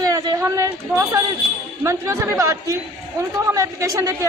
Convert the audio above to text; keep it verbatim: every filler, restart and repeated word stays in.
लेना चाहिए। हमने बहुत सारे मंत्रियों से भी बात की, उनको हम एप्लीकेशन देके।